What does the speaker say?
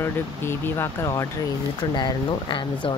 ഒരു baby walker order ചെയ്തിട്ടുണ്ടായിരുന്നു ആമസോണിൽ.